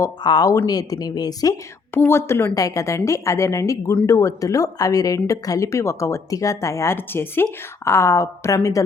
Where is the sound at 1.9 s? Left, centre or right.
Left.